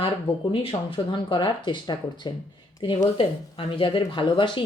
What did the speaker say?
বকুনি সংশোধন করার চেষ্টা করছেন। তিনি বলতেন, আমি যাদের ভালোবাসি।